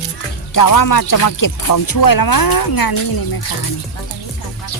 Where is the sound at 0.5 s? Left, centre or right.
Left.